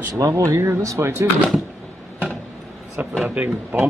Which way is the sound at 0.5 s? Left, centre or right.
Right.